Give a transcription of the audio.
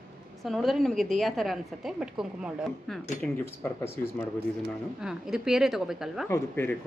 So ನೋಡಿದ್ರೆ ನಿಮಗೆ ದಿಯಾ ಥರ ಅನಿಸುತ್ತೆ, ಬಟ್ ಕುಂಕುಮ holder. Return gifts purpose use ಮಾಡ್ಬೋದು ಇದು ನಾನು. ಹಾಂ, ಇದು ಪೇರೆ ತೊಗೋಬೇಕಲ್ವಾ? ಹೌದು, ಪೇರೆ.